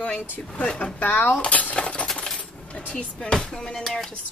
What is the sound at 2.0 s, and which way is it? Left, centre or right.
Coin, centre.